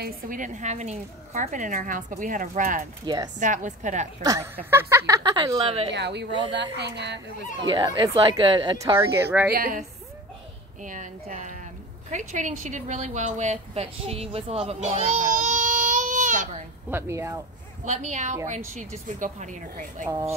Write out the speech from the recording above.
So we didn't have any carpet in our house, but we had a rug. Yes. That was put up for like the first year. I love it. Yeah, we rolled that thing up. It was gone. Yeah, it's like a target, right? Yes. And crate training she did really well with, but she was a little bit more of a stubborn. Let me out. Let me out, and she just would go potty in her crate. Like,